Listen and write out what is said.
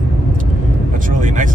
That's really nice.